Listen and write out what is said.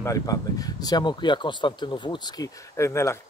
Marii Panny. Siamo qui a Konstantynów Łódzki, nella